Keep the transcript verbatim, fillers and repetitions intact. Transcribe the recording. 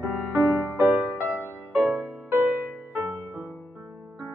(no speech)